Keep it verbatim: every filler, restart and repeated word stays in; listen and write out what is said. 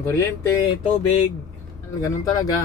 Kuryente, tubig, ganun talaga.